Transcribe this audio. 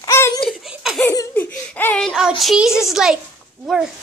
And cheese is like, we're.